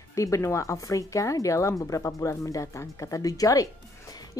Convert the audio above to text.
Di benua Afrika dalam beberapa bulan mendatang, kata Dujarric.